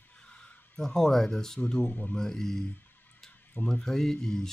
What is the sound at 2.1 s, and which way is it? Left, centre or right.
Speech, centre.